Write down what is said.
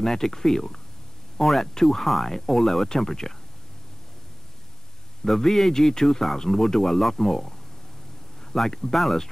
Magnetic field, or at too high or low a temperature. The VAG 2000 will do a lot more, like ballast.